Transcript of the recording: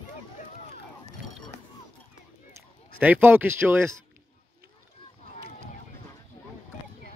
Stay focused, Julius.